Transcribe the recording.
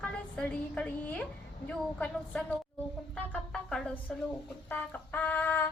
กะเลสลีกะลีอยู่กนุสนุคุณตากะปะกะเลสลูคุณตากะปา